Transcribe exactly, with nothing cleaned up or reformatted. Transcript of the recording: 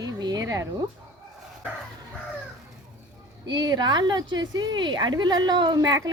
ఇవి ఏరారు. ఈ రాళ్ళు వచ్చేసి అడవిలలో మేకలు.